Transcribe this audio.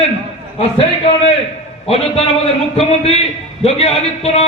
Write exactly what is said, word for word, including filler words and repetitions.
আর সেই কারণে অযোধ্যার আমাদের মুখ্যমন্ত্রী যোগী আদিত্যনাথ।